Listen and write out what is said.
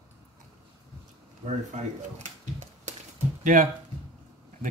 Very faint though. Yeah. The